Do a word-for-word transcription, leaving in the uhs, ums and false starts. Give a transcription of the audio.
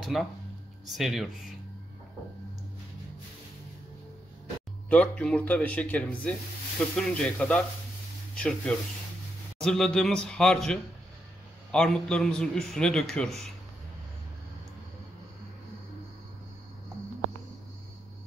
Altına seriyoruz. dört yumurta ve şekerimizi köpürünceye kadar çırpıyoruz. Hazırladığımız harcı armutlarımızın üstüne döküyoruz.